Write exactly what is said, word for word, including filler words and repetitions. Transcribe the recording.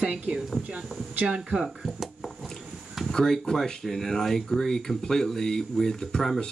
Thank you. John, John Cook. Great question, and I agree completely with the premise.